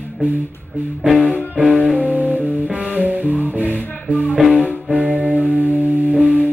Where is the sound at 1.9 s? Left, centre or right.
Right.